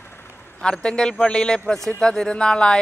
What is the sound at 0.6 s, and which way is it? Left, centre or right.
Speech, centre.